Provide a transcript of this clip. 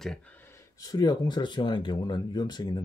수리와 공사를 수행하는 경우는 위험성 있는.